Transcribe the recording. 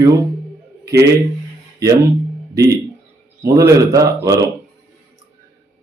Q, K, M, D முதல் எழுத்தாக வரும்.